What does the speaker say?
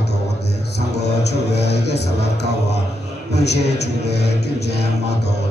གཏོགས་ཏེ། ས་མགོ་ཆུ་བོའི་གཡས་སལ་དཀའ་བ། སྤུན་ཤེས་ཆུང་བའི་སྐྱོན་ཅན་མ་གཏོགས།